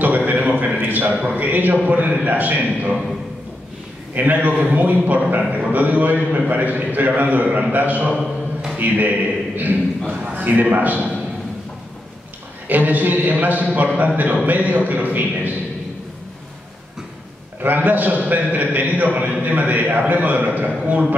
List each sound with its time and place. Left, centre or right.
0.0 s a sound: right
1.2 s a man's voice: right
4.1 s a man's voice: right
12.6 s a man's voice: right
17.6 s a man's voice: right